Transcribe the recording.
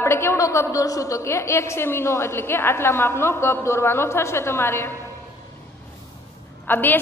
આપણે કેવડો કપ દોરશું? તો કે 1 સેમીનો, એટલે કે આટલા માપનો કપ દોરવાનો થશે તમારે. આ બે.